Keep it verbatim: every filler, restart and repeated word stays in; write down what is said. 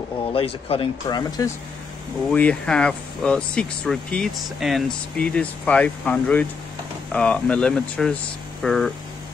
Laser cutting parameters. We have uh, six repeats and speed is five hundred uh, millimeters per.